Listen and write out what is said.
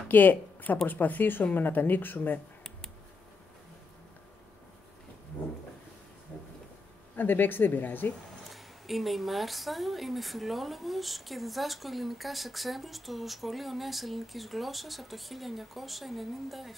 Και θα προσπαθήσουμε να τα ανοίξουμε. Αν δεν παίξει δεν πειράζει. Είμαι η Μάρθα, είμαι φιλόλογος και διδάσκω ελληνικά σε ξένους στο Σχολείο Νέας Ελληνικής Γλώσσας από το 1997.